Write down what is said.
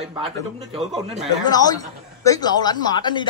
Bà cho chúng nó chửi con nó mẹ. Đừng có nói tiết lộ là anh mệt anh đi.